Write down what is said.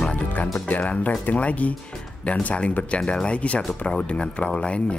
Melanjutkan perjalanan rafting lagi dan saling bercanda lagi satu perahu dengan perahu lainnya.